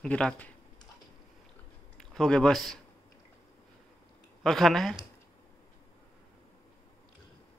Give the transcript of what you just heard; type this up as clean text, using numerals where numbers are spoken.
गिरा के। हो गया बस। और खाना है?